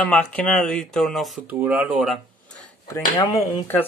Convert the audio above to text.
La macchina Ritorno al futuro. Allora, prendiamo un